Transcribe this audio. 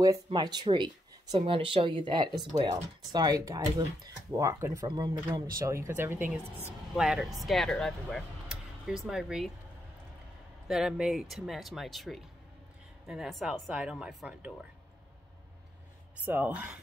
With my tree. So I'm going to show you that as well. Sorry guys, I'm walking from room to room to show you because everything is splattered, scattered everywhere. Here's my wreath that I made to match my tree. And that's outside on my front door. So.